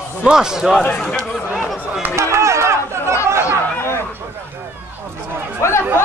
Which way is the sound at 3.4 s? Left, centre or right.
Left.